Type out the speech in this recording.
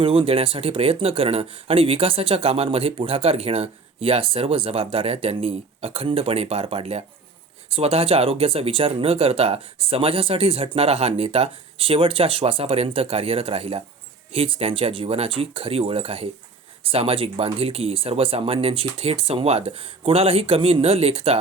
मिळवून देण्यासाठी प्रयत्न करणं आणि विकासाच्या कामांमध्ये पुढाकार घेणं या सर्व जबाबदाऱ्या त्यांनी अखंडपणे पार पाडल्या. स्वतःच्या आरोग्याचा विचार न करता समाजासाठी झटणारा हा नेता शेवटच्या श्वासापर्यंत कार्यरत राहिला. हीच त्यांच्या जीवनाची खरी ओळख आहे. सामाजिक बांधिलकी, सर्वसामान्यांशी थेट संवाद, कुणालाही कमी न लेखता.